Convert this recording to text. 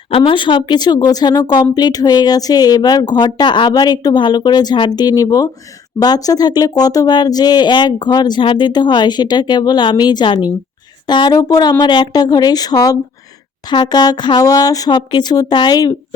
আমার সব কিছু গোছানো কমপ্লিট হয়ে গেছে। এবার ঘরটা আবার একটু ভালো করে ঝাড় দিয়ে নিব। বাচ্চা থাকলে কতবার যে এক ঘর ঝাড় দিতে হয় সেটা কেবল আমিই জানি। তার উপর আমার একটা ঘরে সব থাকা খাওয়া সব কিছু, তাই।